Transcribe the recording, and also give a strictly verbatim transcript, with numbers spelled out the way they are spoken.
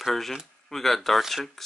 Persian. We got Dartrix.